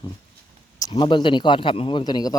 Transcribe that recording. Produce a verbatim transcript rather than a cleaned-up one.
มาเบิ่งตัวนี้ก่อนครับมาเบิ่งตัวนี้ก็